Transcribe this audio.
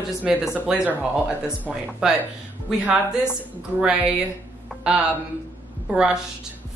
Just made this a blazer haul at this point, but we have this gray brushed